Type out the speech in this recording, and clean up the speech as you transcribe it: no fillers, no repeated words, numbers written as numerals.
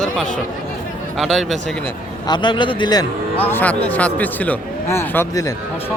500 28 বেচে কিনা। আপনারগুলো তো দিলেন, 7 পিস ছিল, হ্যাঁ। সব দিলেন।